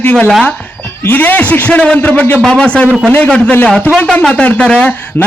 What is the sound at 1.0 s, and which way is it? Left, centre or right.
A man's voice, left.